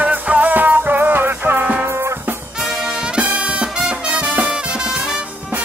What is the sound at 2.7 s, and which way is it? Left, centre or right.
Brass instrument, centre.